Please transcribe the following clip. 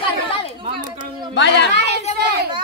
Vaya.